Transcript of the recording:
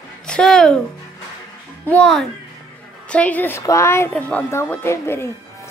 2, 1. Please subscribe if I'm done with this video.